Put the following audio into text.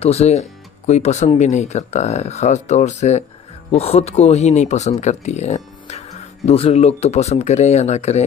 तो उसे कोई पसंद भी नहीं करता है। ख़ास तौर से वो ख़ुद को ही नहीं पसंद करती है, दूसरे लोग तो पसंद करें या ना करें।